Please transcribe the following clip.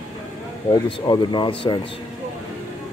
All this other nonsense.